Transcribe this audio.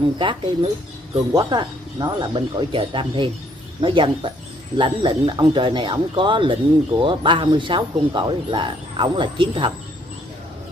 Các cái nước cường quốc á, nó là bên cõi trời Tam Thiên, nó dân lãnh lệnh ông trời này, ổng có lệnh của 36 cung cõi, là ổng là chiến thần.